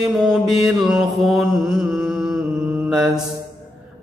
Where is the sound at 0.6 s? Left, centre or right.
Centre.